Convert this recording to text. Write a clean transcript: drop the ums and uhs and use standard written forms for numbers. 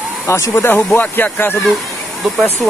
A chuva derrubou aqui a casa do pessoal.